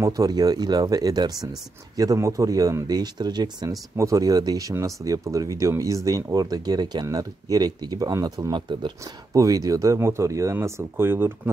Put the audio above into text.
Motor yağı ilave edersiniz. Ya da motor yağını değiştireceksiniz. Motor yağı değişimi nasıl yapılır videomu izleyin. Orada gerekenler gerektiği gibi anlatılmaktadır. Bu videoda motor yağı nasıl koyulur,